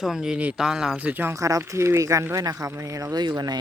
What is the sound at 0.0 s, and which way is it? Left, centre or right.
Speech, centre.